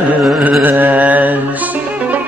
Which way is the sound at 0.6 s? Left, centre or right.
Right.